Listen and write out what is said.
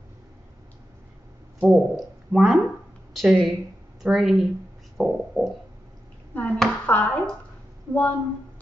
4. 1, 2, 3, 4. I need 5. 1,